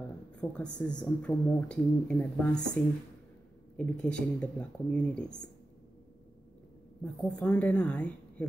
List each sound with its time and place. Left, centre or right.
0.4 s speech: centre
4.0 s speech: centre
7.2 s speech: centre